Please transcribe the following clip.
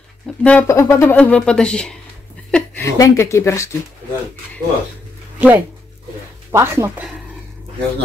Да, подожди. Глянь, какие пирожки. Глянь. Пахнут. Я знаю.